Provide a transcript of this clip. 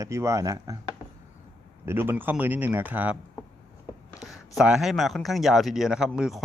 พี่ว่านะ เดี๋ยวดูบนข้อมือนิดนึงนะครับ สายให้มาค่อนข้างยาวทีเดียวนะครับ มือ